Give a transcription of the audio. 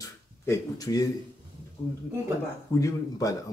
Kutuye kumpala. Kudi mpala.